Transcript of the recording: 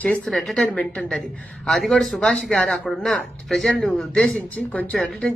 చేస్తున్న ఎంటర్టైన్మెంట్ అండి అది. అది కూడా సుభాష్ గారు అక్కడున్న ప్రజల్ని ఉద్దేశించి కొంచెం ఎంటర్టైన్.